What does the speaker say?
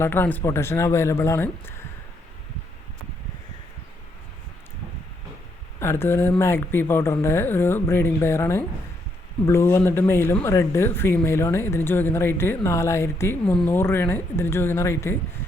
Transportation available ആണ്. അടുത്തത് മാഗ്പി പൗഡറിന്റെ ഒരു ബ്രീഡിംഗ് പെയറാണ്. ബ്ലൂ വന്നിട്ട് മെയിലും റെഡ് ഫീമെയിലുമാണ്. ഇതിന് ചോദിക്കുന്ന റേറ്റ് 4300 രൂപയാണ് ഇതിന് ചോദിക്കുന്ന റേറ്റ്.